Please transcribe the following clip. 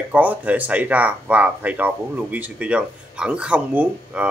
Có thể xảy ra và thầy trò của huấn luyện viên Shin Tae-yong hẳn không muốn.